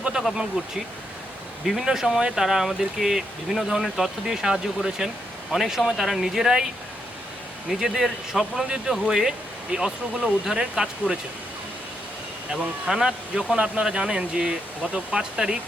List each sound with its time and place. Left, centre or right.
0.6 s speech: centre
1.6 s speech: centre
7.7 s speech: centre
12.8 s speech: centre